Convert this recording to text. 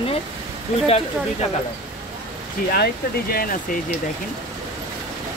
দুইটা কালার। জি, আরেকটা ডিজাইন আছে, এই যে দেখেন।